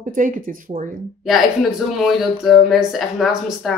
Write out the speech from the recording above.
Wat betekent dit voor je? Ja, ik vind het zo mooi dat mensen echt naast me staan.